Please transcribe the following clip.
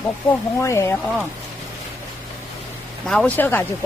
목포 홍어예요. 나오셔가지고.